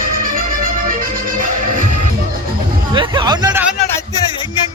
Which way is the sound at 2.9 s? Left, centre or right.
Centre.